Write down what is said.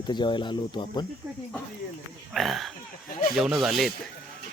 इथं जेवायला आलो होतो आपण. जेवणं झालेत.